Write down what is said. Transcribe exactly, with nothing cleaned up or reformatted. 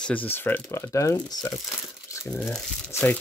Scissors for it, but I don't, so I'm just gonna take